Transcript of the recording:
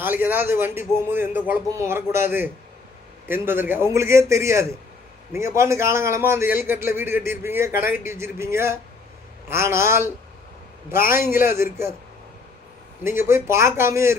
நாளைக்கு ஏதாவது வண்டி போகும்போது எந்த குழப்பமும் வரக்கூடாது என்பதற்கு. உங்களுக்கே தெரியாது. நீங்கள் பாட்டு காலங்காலமாக அந்த எல்கட்டில் வீடு கட்டியிருப்பீங்க, கடை கட்டி வச்சுருப்பீங்க. ஆனால் டிராயிங்கில் அது இருக்காது. நீங்கள் போய் பார்க்காமே.